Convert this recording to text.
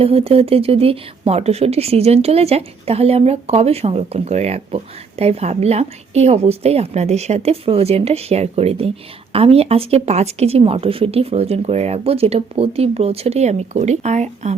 হতে হতে যদি মটরশুঁটির সিজন চলে যায় তাহলে আমরা কবে সংরক্ষণ করে রাখবো? তাই ভাবলাম এই অবস্থায় আপনাদের সাথে ফ্রোজেনটা শেয়ার করে দিই। আমি আজকে 5 কেজি মটরশুঁটি ফ্রোজেন করে রাখবো, যেটা প্রতি বছরই আমি করি। আর